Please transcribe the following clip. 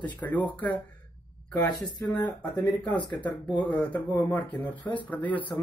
Легкая, качественная, от американской торговой марки North Face, продается в